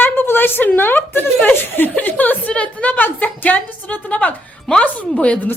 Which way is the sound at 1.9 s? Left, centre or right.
Left.